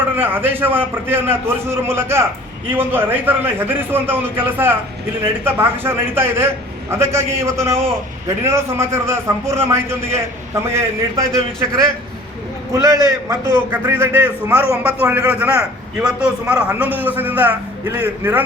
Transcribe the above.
ಆದೇಶದ ಪ್ರತಿಯನ್ನ ತೋರಿಸುವುದರ ಮೂಲಕ ಈ ಒಂದು ರೈತರನ್ನ ಹೆದರಿಸುವಂತ ಒಂದು ಕೆಲಸ ಇಲ್ಲಿ ಭಾಗಶಃ ನಡೀತಾ ಇದೆ. ಅದಕ್ಕಾಗಿ ಇವತ್ತು ನಾವು ಗಡಿನಾಡ ಸಮಾಚಾರದ ಸಂಪೂರ್ಣ ಮಾಹಿತಿಯೊಂದಿಗೆ ತಮಗೆ ನೀಡ್ತಾ ಇದ್ದೇವೆ ವೀಕ್ಷಕರೇ. ಕುಲ್ಲಳ್ಳಿ ಮತ್ತು ಕತ್ರಿದಡ್ಡೆ ಸುಮಾರು 9 ಹಳ್ಳಿಗಳ ಜನ ಇವತ್ತು ಸುಮಾರು 11 ದಿವಸದಿಂದ ಇಲ್ಲಿ ನಿರಂತರ.